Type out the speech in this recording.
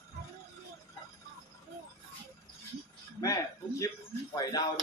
แม่ทุกคลิปปล่อยดาว